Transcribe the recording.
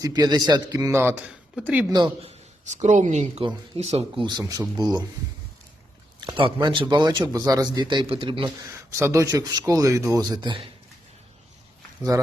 250 кімнат. Потрібно скромненько і со вкусом, щоб було. Так, менше балачок, бо зараз дітей потрібно в садочок, в школу відвозити. Зараз.